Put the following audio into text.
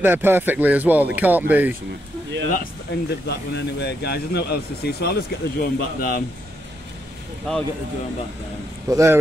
There perfectly as well. It can't be. Yeah. So that's the end of that one anyway, guys. There's no else to see, so I'll just get the drone back down. I'll get the drone back down. But there.